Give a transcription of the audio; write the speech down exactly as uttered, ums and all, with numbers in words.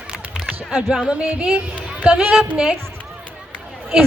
A drama maybe. Coming up next.